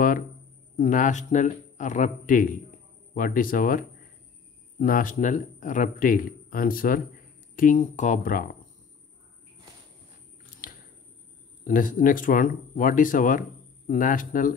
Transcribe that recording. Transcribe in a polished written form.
Our national reptile. What is our national reptile? Answer, king cobra. Next one, what is our national